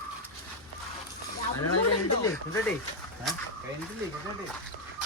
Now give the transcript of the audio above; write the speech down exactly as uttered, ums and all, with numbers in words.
കഴിഞ്ഞിട്ടില്ലേ? കഴിഞ്ഞിട്ടില്ലേ?